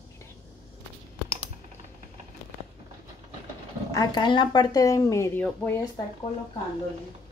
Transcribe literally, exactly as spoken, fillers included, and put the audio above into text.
Acá en la parte de en medio voy a estar colocándole.